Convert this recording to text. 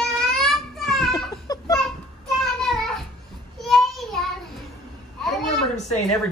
I remember him saying every